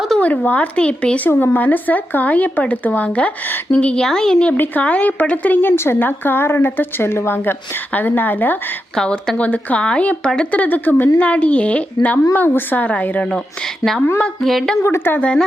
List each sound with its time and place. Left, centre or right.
0.2 s speech: left
1.3 s speech: left
4.0 s a woman's voice: centre
4.5 s speech: left
5.7 s a woman's voice: left
6.0 s a woman's voice: left
9.0 s a woman's voice: centre
9.4 s a woman's voice: left
10.6 s a woman's voice: left
11.2 s speech: left
14.4 s a woman's voice: centre
14.8 s a woman's voice: left
15.2 s a woman's voice: centre